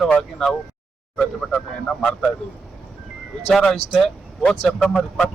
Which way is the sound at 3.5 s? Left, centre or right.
Centre.